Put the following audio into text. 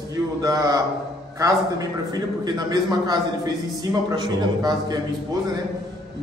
Conseguiu dar casa também para a filha, porque na mesma casa ele fez em cima para a filha, no caso que é a minha esposa, né?